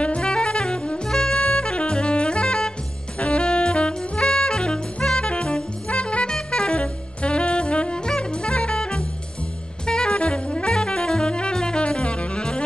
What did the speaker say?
(no speech)